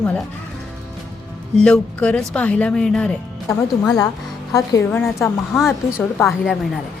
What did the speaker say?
तुम्हाला लवकरच पाहायला मिळणार आहे. त्यामुळे तुम्हाला हा केळवणाचा महा एपिसोड पाहायला मिळणार आहे.